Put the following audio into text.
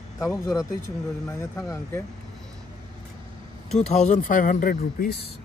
Tabuk jora twi chwng jodi naina thangkha hwnkhe 2500 rupees.